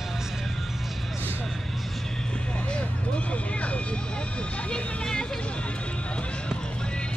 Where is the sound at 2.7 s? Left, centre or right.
Left.